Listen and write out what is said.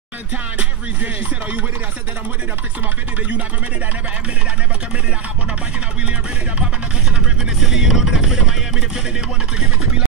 Valentine every day. She said, are you with it? I said that I'm with it. I'm fixing my fitted. And you not permitted. I never admitted. I never committed. I hop on the bike and I wheelie and read it. I pop in the clutch and I'm ripping it silly. You know that I spit in Miami to Philly. They wanted to give it to me like.